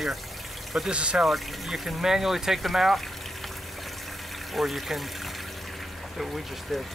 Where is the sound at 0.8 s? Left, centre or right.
Centre.